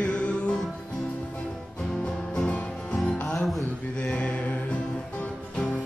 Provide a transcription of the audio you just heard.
You, I will be there.